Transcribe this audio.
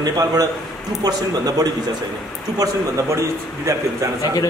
नेपालबाट 2% भन्दा बढी भिजा छैन, 2% भन्दा बढी विद्यार्थीहरू जान चाहँदैन।